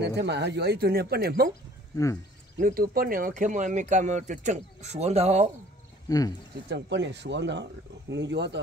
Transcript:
Thiab mas ho yuav ib tug niag poj niam Hmoob. Nws tus poj niam khiav mus Amelikas mas tseem Suav ntag. Tseem poj niam Suav ntag, nws yuav tau.